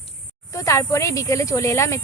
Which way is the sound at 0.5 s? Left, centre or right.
Left.